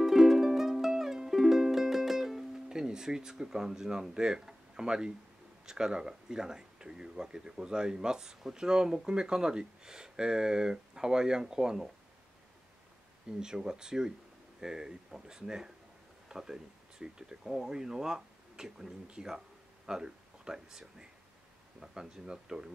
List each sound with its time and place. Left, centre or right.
0.0 s music: centre
5.7 s speech: centre
13.4 s speech: centre
16.3 s a sound: centre
17.0 s speech: centre